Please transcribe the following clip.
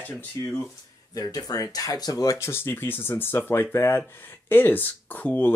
Them to their different types of electricity pieces and stuff like that. It is cool.